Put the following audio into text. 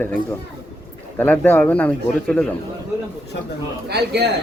Thank you. তাহলে আর দেওয়া হবে না, আমি ভোরে চলে যাবো। কালকে।